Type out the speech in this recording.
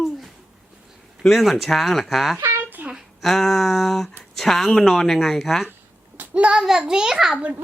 เรื่องของช้างเหรอคะ ใช่ค่ะ ช้างมันนอนยังไงคะ นอนแบบนี้ค่ะ